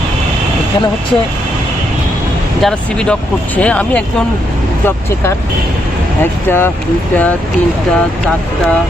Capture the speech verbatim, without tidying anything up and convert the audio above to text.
এখানে হচ্ছে যারা সিবি ডগ করছে, আমি একজন জব চেকার। একটা, দুইটা, তিনটা, চারটা।